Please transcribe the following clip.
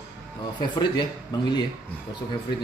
Favorite ya, Bang Willy ya, favorit.